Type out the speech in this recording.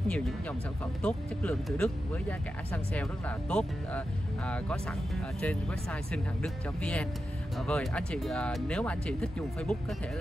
Nhiều những dòng sản phẩm tốt, chất lượng từ Đức với giá cả săn sale rất là tốt, có sẵn trên website xinhangduc.vn. Với anh chị, nếu mà anh chị thích dùng Facebook có thể.